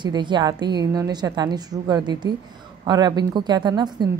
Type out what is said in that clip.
देखिए आते ही इन्होंने शैतानी शुरू कर दी थी। और अब इनको क्या था ना,